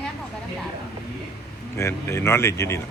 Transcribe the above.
แม่น ได้นอนเล่นอยู่นี่ล่ะ